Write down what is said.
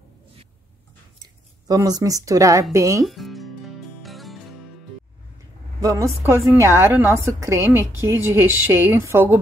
Vamos misturar bem. Vamos cozinhar o nosso creme aqui de recheio em fogo